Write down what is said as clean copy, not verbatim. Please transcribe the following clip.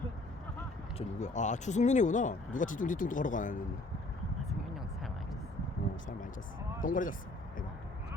저 누구야? 아, 추승민이구나. 누가 뒤뚱뒤뚱 걸어가는. 아, 승민이 형 살 많이 쪘어. 어, 살 많이 쪘어. 동그래졌어. 애가.